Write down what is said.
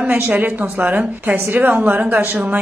Mənşəli etnosların təsiri və onların qarışığından.